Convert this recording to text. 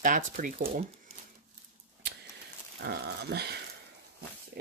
That's pretty cool. Let's see.